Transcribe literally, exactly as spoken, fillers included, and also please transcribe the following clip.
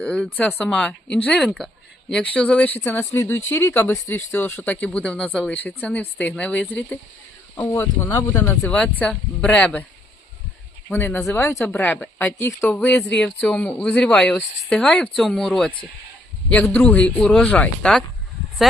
Ця сама інжиринка, якщо залишиться на слідуючий рік, а бистріш всього, що так і буде, вона залишиться, не встигне визріти, от, вона буде називатися бребе. Вони називаються бребе. А ті, хто визріє в цьому, визріває, ось встигає в цьому році, як другий урожай, так? Це